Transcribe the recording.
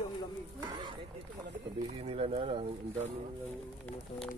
Sabihin nila na ang dami nilang ano sa.